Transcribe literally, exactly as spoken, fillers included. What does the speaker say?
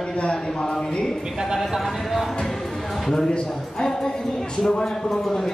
Kita di malam ini. Minta tanda tangannya dong. Luar biasa. Ayo, eh, ini sudah banyak penonton.